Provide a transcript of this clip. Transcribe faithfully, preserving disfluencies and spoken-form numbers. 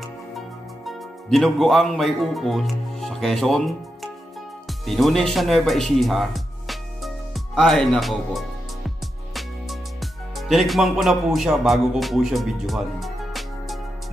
Dinuguang may upo sa Quezon, Tinunes sa Nueva Ecija. Ay nako po. Tinikman ko na po siya bago ko po siya videohan.